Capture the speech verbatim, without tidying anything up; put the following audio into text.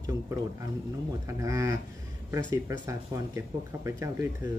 จงโปรดอนุโมทนา ประสิทธิ์ประสาทพรแก่พวกข้าพเจ้าด้วยเถิด